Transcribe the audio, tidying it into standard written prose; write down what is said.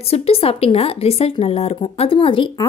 சுட்டு சாப்பிட்டிங்கன்னா ரிசல்ட் நல்லாயிருக்கும். அது மாதிரி.